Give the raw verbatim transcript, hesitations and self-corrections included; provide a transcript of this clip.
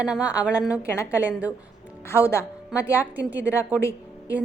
ಎಂದನವ ಅವಳನ್ನು ಕೆಣಕಲೆಂದು. ಹೌದಾ, ಮತ್ಯಾಕ್ ತಿಂತಿದೀರಾ ಕೊಡಿ.